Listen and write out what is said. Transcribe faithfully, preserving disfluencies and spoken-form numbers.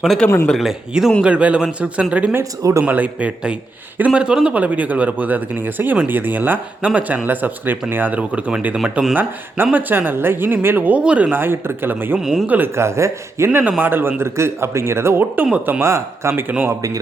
வணக்கம் நண்பர்களே, இது உங்கள் Velavan silks and readymades, Udumalaipettai. இது மாதிரி தொடர்ந்து பல வீடியோக்கள் வரப்போகுது. அதுக்கு நீங்கள் செய்ய வேண்டியது எல்லாம் நம்ம சேனலை சப்ஸ்கிரைப் பண்ணி ஆதரவு கொடுக்க வேண்டியது மட்டும்தான். நம்ம சேனலில் இனிமேல் ஒவ்வொரு ஞாயிற்றுக்கிழமையும் உங்களுக்காக என்னென்ன மாடல் வந்திருக்கு அப்படிங்கிறத ஒட்டு மொத்தமாக காமிக்கணும் அப்படிங்கிற.